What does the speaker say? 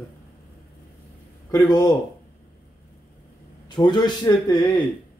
그리고 조조 시대 때의